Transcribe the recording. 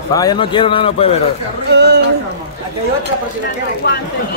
Ah, ya no quiero nada, pues, pero. Aquí hay otra por si la quieren.